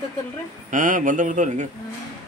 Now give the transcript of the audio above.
ಹಾಂ, ಬಂದ ಬಿಡ್ತಾವ್ರಿ ಹಿಂಗೆ.